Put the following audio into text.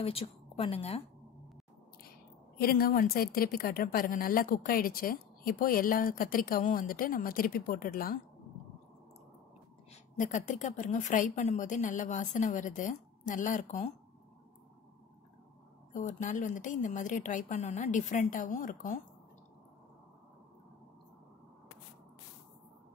வச்சு குக் பண்ணுங்கள். இருங்க, ஒன் சைடு திருப்பி காட்டுறேன் பாருங்கள், நல்லா குக் ஆகிடுச்சு. இப்போது எல்லா கத்திரிக்காவும் வந்துட்டு நம்ம திருப்பி போட்டுடலாம். இந்த கத்திரிக்காய் பாருங்கள், ஃப்ரை பண்ணும்போதே நல்ல வாசனை வருது, நல்லாயிருக்கும். ஸோ ஒரு நாள் வந்துட்டு இந்த மாதிரி ட்ரை பண்ணோன்னா டிஃப்ரெண்ட்டாகவும் இருக்கும்.